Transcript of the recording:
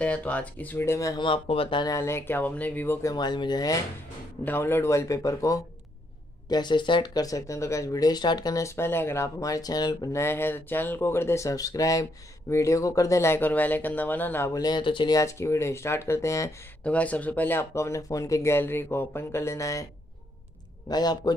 तो आज की इस वीडियो में हम आपको बताने वाले हैं कि आप अपने वीवो के मोबाइल में जो है डाउनलोड वॉलपेपर को कैसे सेट कर सकते हैं। तो guys video start करने से पहले अगर आप हमारे चैनल पर नए हैं तो चैनल को कर दें सब्सक्राइब, वीडियो को कर दें लाइक और बेल आइकन दबाना ना भूलें। तो चलिए आज की वीडियो स्टार्ट करते हैं। तो गाइस सबसे पहले आपको अपने फ़ोन के गैलरी को ओपन कर लेना है। गाइस आपको